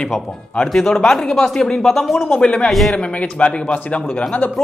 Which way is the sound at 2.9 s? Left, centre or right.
Left.